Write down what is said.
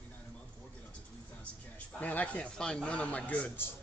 Man, I can't find none of my goods.